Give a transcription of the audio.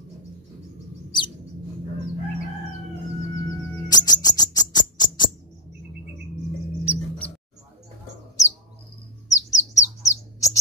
(no speech)